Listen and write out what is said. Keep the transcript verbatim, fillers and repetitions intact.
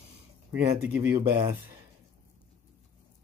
We're gonna have to give you a bath.